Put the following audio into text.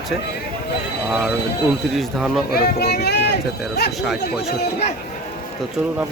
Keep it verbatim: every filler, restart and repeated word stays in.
আর উনত্রিশ ধানও ওরকম বিক্রি হচ্ছে তেরোশো ষাট পঁয়ষট্টি। তো চলুন।